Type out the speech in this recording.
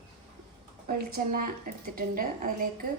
വെളിച്ചെണ്ണ എടുത്തിട്ടുണ്ട്. അതിലേക്ക്